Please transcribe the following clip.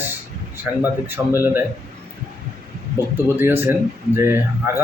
সাংবাদিক সম্মেলনে বক্তব্য দিয়েছেন যে।